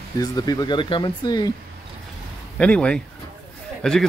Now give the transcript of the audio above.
These are the people that got to come and see. Anyway, as you can